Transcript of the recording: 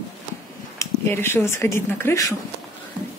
Я решила сходить на крышу.